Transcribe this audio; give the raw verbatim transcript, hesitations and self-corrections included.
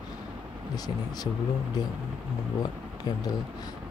Di sini sebelum dia membuat candle.